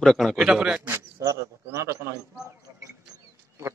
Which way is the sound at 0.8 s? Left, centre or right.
Right.